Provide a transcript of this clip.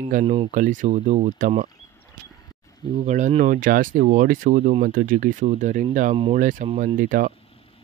ಅನ್ನು ಕಲಿಸುವುದು ಉತ್ತಮ. ಇವುಗಳನ್ನು ಜಾಸ್ತಿ ಓಡಿಸುವುದು ಮತ್ತು ಜಿಗಿಸುವುದರಿಂದ ಮೂಳೆ ಸಂಬಂಧಿತ.